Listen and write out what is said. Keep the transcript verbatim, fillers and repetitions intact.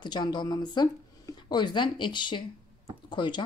Patlıcan dolmamızı. O yüzden ekşi koyacağım.